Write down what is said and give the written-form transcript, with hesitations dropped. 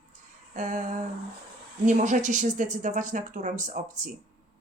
Nie możecie się zdecydować na którąś z opcji.